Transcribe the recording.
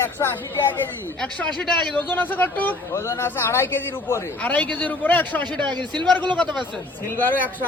180 টাকা কেজি। 180 টাকা কেজি। ওজন আছে কতটুক? ওজন আছে 2.5 কেজির উপরে। 2.5 কেজির উপরে 180 টাকা কেজি। সিলভার গুলো কত পাচ্ছেন? সিলভারও 100।